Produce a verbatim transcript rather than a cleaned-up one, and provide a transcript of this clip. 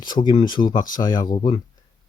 속임수 박사 야곱은.